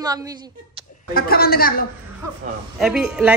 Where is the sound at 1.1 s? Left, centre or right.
Left.